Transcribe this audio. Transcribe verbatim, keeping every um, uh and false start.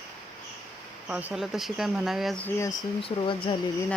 पावसाला तशी काय म्हणावी अशी असून सुरुवात झालेली नाही.